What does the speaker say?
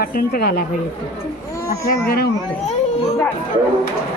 कॉटनचं घाला पाहिजे, असल्या गरम होतं.